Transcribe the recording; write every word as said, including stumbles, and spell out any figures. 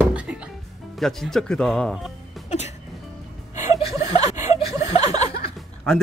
야, 진짜 크다.